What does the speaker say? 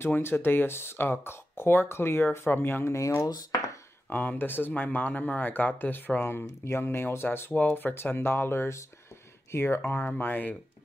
Doing today is Core Clear from Young Nails. This is my monomer. I got this from Young Nails as well for $10. Here are my